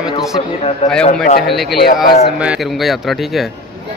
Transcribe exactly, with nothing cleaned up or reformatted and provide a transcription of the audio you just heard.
मैं तुलसीपुर आया हूँ मैं टहलने के लिए। आज मैं करूँगा यात्रा, ठीक है।